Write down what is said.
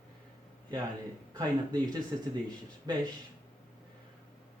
Yani kaynak değişir, sesi değişir. 5.